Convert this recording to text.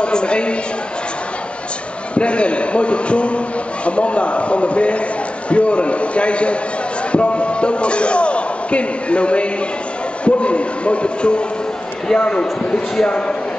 Nummer 1. Brandon Motortjon, Amanda van der Veer, Bjorn Keizer, Bram Thomassen, Kim Lomé, Colin Motortjon, Piano Felicia,